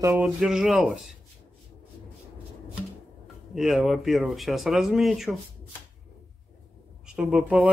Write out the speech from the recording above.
Вот держалось. Я, во-первых, сейчас размечу, чтобы